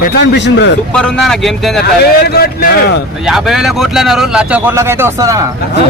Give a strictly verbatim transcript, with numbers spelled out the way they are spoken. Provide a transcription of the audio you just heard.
ఎట్లా అనిపించింది brother? Super ఉందా నా గేమ్ చేంజర్. యాభై వేల కోట్లు అన్నారు, లక్ష కోట్లకైతే వస్తుందా?